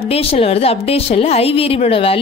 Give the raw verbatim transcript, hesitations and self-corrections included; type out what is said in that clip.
அப்டேஷனில் வருது. அப்டேஷனில் ஐ வேரியபிளோட வேல்யூ.